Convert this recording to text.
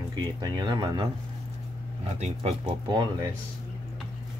Kita nyo naman, no? Ating pagpopoles.